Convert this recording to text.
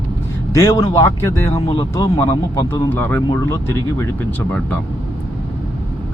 దేవుని వాక్య దేహములతో మనము 1963లో తిరిగి విడిపించబడ్డాం.